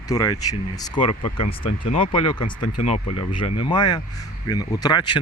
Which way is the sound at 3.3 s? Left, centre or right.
Left.